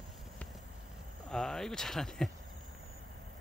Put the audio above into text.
아이고, 잘하네.